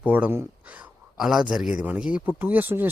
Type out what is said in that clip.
పోవడం అలా జరిగేది మనకి. ఇప్పుడు 2 ఇయర్స్ నుంచి.